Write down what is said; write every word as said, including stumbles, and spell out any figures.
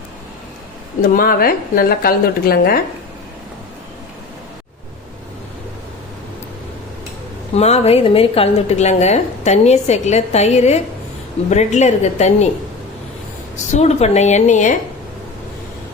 இந்த மாவை நல்லா கலந்து விட்டுக்கலாங்க. மாவை இதுமாரி கலந்து விட்டுக்கலாங்க. தண்ணியை சேர்க்கல, தயிர் ப்ரெட்டில் இருக்க தண்ணி, சூடு பண்ண எண்ணெயை.